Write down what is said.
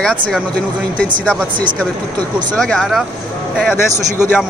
Ragazze che hanno tenuto un'intensità pazzesca per tutto il corso della gara e adesso ci godiamo.